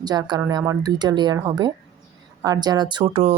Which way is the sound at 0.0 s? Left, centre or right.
Centre.